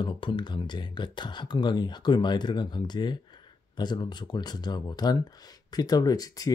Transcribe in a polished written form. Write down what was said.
높은 강제, 그러니까 합금이 많이 들어간 강제에 낮은 온도 조건을 선정하고, 단 PWHT